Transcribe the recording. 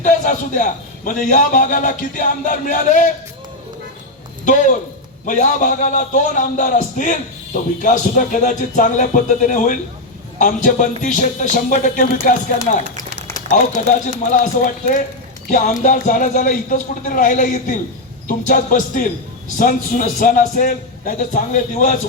इथंच असू द्या. म्हणजे या भागाला किती आमदार मिळाले? दोन. मग या भागाला दोन आमदार असतील तर विकास सुद्धा कदाचित चांगल्या पद्धतीने होईल. आमचे बंटी शेठ तर 100% विकास करणार. अहो, कदाचित मला असं वाटतंय की आमदार झाल्या झाल्या इथंच कुठेतरी राहायला येतील, तुमच्याच बसतील. सण सण असेल नाही तर चांगले दिवस.